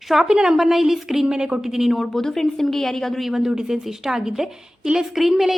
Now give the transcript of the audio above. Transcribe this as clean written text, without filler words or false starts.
ಶಾಪಿನ ನಂಬರ್ನ ಇಲ್ಲಿ ಸ್ಕ್ರೀನ್ ಮೇಲೆ ಕೊಟ್ಟಿದ್ದೀನಿ, ನೋಡ್ಬೋದು. ಫ್ರೆಂಡ್ಸ್, ನಿಮಗೆ ಯಾರಿಗಾದರೂ ಈ ಒಂದು ಡಿಸೈನ್ಸ್ ಇಷ್ಟ ಆಗಿದ್ರೆ ಇಲ್ಲೇ ಸ್ಕ್ರೀನ್ ಮೇಲೆ.